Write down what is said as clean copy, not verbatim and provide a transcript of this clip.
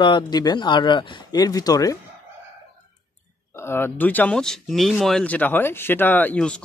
দিবেন। আর এর ভিতরে 2 চামচ নিম অয়েল যেটা হয় সেটা ইউজ।